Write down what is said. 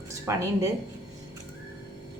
കുറച്ച് പണിയുണ്ട്.